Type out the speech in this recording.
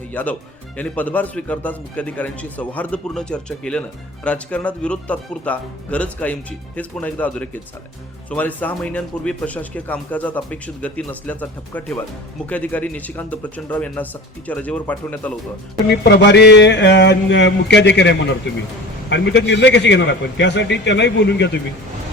यादव यांनी पदभार स्वीकारताच मुख्याधिकाऱ्यांशी सौहार्दपूर्ण चर्चा केल्यानं राजकारणात विरोध तात्पुरता, गरज कायमची, हेच पुन्हा एकदा अधोरेखित झालंय. सुमारे 6 महिन्यांपूर्वी प्रशासकीय कामकाजात अपेक्षित गती नसल्याचा ठपका ठेवत मुख्याधिकारी निशिकांत प्रचंडराव यांना सक्तीच्या रजेवर पाठवण्यात आलं होतं. तुम्ही प्रभारी मुख्याधिकारी आहे म्हणणार तुम्ही आणि मग ते निर्णय कसे घेणार आपण? त्यासाठी त्यांनाही बोलून घ्या तुम्ही.